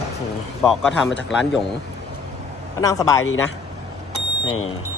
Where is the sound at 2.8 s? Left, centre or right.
Centre.